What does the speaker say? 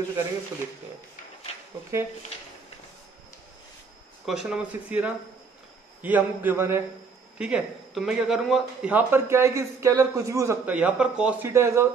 से करेंगे उसको देखते हैं। Okay, question number 6 ये रहा, ये हमको गिवन है, ठीक है। तो मैं क्या करूंगा, यहाँ पर क्या है कि स्केलर कुछ भी हो सकता है, यहाँ पर cos theta as.